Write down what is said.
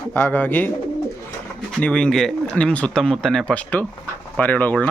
ಹಾಗಾಗಿ ನೀವು ಹಿಂಗೆ ನಿಮ್ಮ ಸುತ್ತಮುತ್ತನೇ ಫಸ್ಟು ಪಾರಿವಾಳಗಳನ್ನ.